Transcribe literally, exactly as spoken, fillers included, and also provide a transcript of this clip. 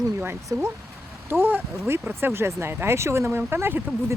Юань Цигун, то ви про це вже знаєте. А якщо ви на моєму каналі, то буде.